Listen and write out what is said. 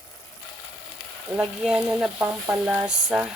Lagyan na na pangpalasa.